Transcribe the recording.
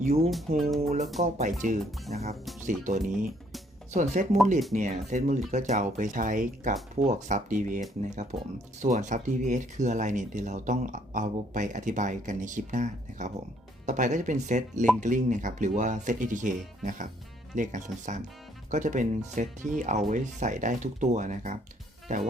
ยูฮูแล้วก็ไปจือนะครับ 4 ตัวนี้ ส่วนเซต Moonlit เนี่ย เซต Moonlit ก็จะเอาไปใช้กับพวก Sub DPS นะครับผม ส่วน Sub DPS คืออะไรเนี่ย เดี๋ยวเราต้องเอาไปอธิบายกันในคลิปหน้านะครับผม ต่อไปก็จะเป็นเซต Lingering นะครับ หรือว่าเซต ATK นะครับ เรียกกันสั้นๆ ก็จะเป็นเซตที่เอาไว้ใส่ได้ทุกตัวนะครับ แต่